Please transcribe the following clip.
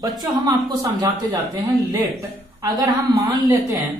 बच्चों हम आपको समझाते जाते हैं। लेट अगर हम मान लेते हैं।